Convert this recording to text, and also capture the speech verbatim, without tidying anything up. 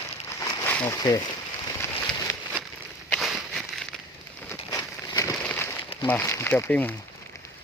โอเค มาจะปิ้ง.